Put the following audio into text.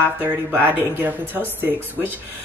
5:30, but I didn't get up until 6, which